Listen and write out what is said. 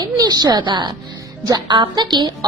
নিশ্চয়তা, যা আপনাকে।